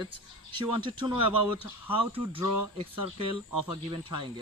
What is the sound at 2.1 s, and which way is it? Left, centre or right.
Speech, centre.